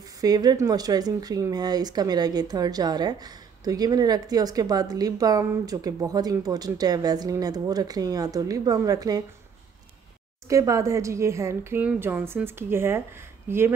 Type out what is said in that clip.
Favourite moisturising cream है, इसका मेरा ये थर्ड जार है, तो ये मैंने रख दिया। उसके बाद लिप बाम जो कि बहुत ही इंपॉर्टेंट है, वैसलीन है तो वो रख लें या तो लिप बाम रख लें। उसके बाद है जी ये हैंड क्रीम जॉनसन्स की ये है, ये।